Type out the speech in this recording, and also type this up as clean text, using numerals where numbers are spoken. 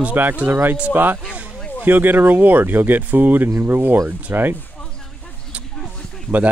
Comes back to the right spot, he'll get a reward. He'll get food and rewards, right? But